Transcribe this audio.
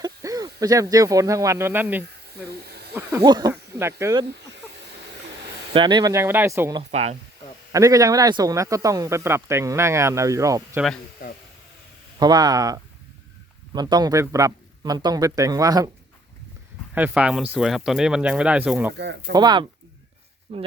ไม่ใช่มันเจอฝนทั้งวันวันนั้นนี่ ไม่รู้ ว้าหนักเกิน แต่อันนี้มันยังไม่ได้ส่งเนาะฟาง ครับ อันนี้ก็ยังไม่ได้ส่งนะ ก็ต้องไปปรับแต่งหน้างานเอาอีกรอบใช่ไหม ครับ เพราะว่ามันต้องไปปรับ มันต้องไปแต่งว่า ให้ฟางมันสวยครับ ตอนนี้มันยังไม่ได้ส่งหรอก ก็ เพราะว่า